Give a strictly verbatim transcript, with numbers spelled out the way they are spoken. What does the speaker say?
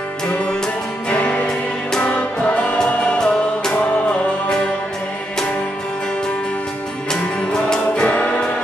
You're the name above all names. You are worthy.